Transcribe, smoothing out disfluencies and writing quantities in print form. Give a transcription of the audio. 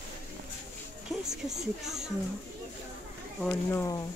Qu'est-ce que c'est que ça? Oh non.